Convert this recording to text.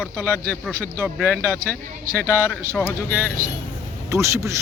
আগরতলার যে প্রসিদ্ধ ব্র্যান্ড আছে সেটার সহযোগে। তুলসী।